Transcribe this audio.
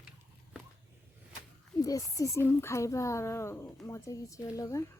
ଦେଶୀ ସିମ ଖାଇବାର ମଜା କିଛି ଅଲଗା।